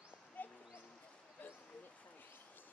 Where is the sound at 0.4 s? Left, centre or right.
Left.